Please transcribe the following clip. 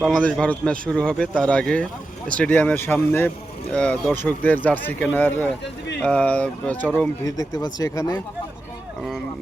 Bangladesh Bharat match শুরু হবে, তার আগে স্টেডিয়ামের সামনে দর্শকদের জার্সি কেনার চরম ভিড় দেখতে পাচ্ছি এখানে।